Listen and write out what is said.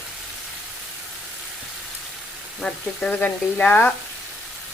മറിച്ചിട്ടത് കണ്ടില്ല.